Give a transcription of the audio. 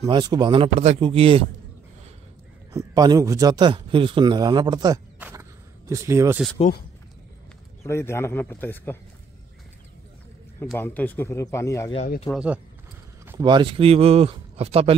वहाँ इसको बांधना पड़ता है क्योंकि ये पानी में घुस जाता है, फिर इसको नहलाना पड़ता है, इसलिए बस इसको थोड़ा ये ध्यान रखना पड़ता है इसका। बांधता हूँ इसको, फिर पानी आ गया आगे थोड़ा सा। बारिश करीब हफ्ता पहले।